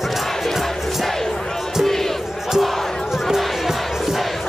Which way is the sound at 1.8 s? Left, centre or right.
Centre.